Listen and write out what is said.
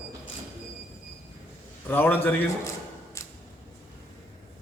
రావడం జరిగింది.